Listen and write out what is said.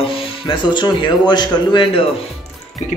मैं सोच रहा हूँ हेयर वॉश कर लूँ एंड क्योंकि।